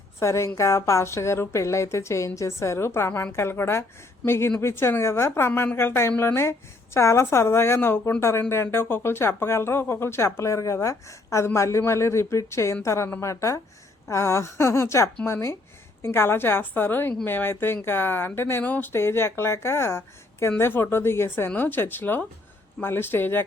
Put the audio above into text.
సరే, ఇంకా పాస్టర్ గారు పెళ్ళి అయితే చేయించేశారు. ప్రమాణకాలు కూడా మీకు వినిపించాను కదా. ప్రమాణకాల టైంలోనే చాలా సరదాగా నవ్వుకుంటారండి. అంటే ఒక్కొక్కరు చెప్పగలరు, ఒక్కొక్కరు చెప్పలేరు కదా. అది మళ్ళీ మళ్ళీ రిపీట్ చేయింతారన్నమాట చెప్పమని. ఇంకా అలా చేస్తారు. ఇంక మేమైతే ఇంకా అంటే నేను స్టేజ్ ఎక్కలేక కిందే ఫోటో దిగేసాను చర్చిలో. మళ్ళీ స్టేజ్.